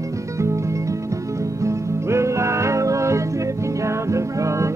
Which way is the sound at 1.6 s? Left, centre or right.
Right.